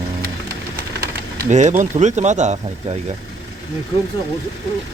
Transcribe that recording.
매번 들을 때마다 하니까 이거. 네, 검사.